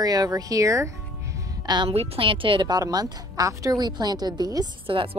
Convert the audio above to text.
Area over here, we planted about a month after we planted these, so that's